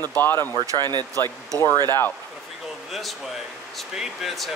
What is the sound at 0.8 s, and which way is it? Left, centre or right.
Speech, right.